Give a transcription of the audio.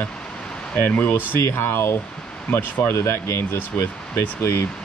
And we will see how much farther that gains us with basically